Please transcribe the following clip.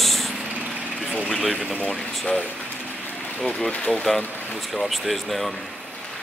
Before we leave in the morning. So all good, all done. Let's go upstairs now and